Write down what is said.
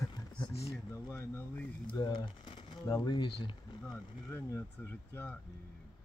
Сніг, давай на лижі, Да, давай. Ну, на лижі. Да, движення — це життя і.